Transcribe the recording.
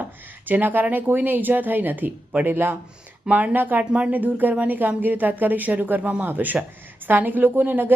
જેના કારણે કોઈને ઈજા થઈ નથી. પડેલા માળના કાટમાળને દૂર કરવાની કામગીરી તાત્કાલિક શરૂ કરવામાં આવી છે. સ્થાનિક લોકોને નગર